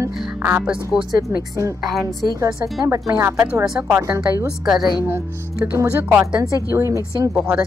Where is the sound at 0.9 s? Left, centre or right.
Centre.